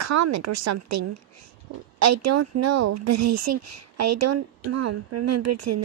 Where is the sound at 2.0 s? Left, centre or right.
Right.